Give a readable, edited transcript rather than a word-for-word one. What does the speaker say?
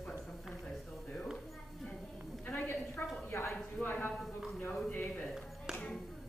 What, sometimes I still do. And I get in trouble. Yeah, I do. I have the book Know David.